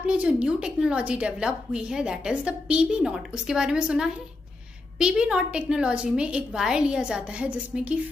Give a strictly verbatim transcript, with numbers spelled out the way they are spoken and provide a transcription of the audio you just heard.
आपने जो new technology develop हुई है that is the P B knot, उसके बारे में सुना है? PB not technology में एक वायर लिया जाता है जिसमें कि।